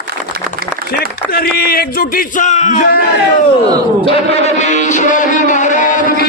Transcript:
शेतकरी एकजुटीचा. छत्रपती शिवाजी महाराज.